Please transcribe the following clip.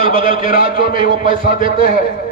बगल के राज्यों में वो पैसा देते हैं।